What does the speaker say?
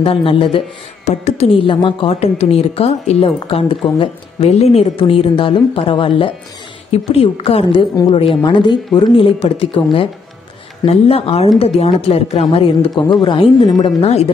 இருந்தால் நல்லது. பட்டு துணி இல்லாமல் காட்டன் துணி இருக்கா, இல்லை உட்கார்ந்துக்கோங்க. வெள்ளை நிற துணி இருந்தாலும் பரவாயில்ல. இப்படி உட்கார்ந்து உங்களுடைய மனதை ஒருநிலைப்படுத்திக்கோங்க. நல்லா ஆழ்ந்த தியானத்தில் இருக்கிற மாதிரி இருந்துக்கோங்க. ஒரு 5 நிமிடம் தான்.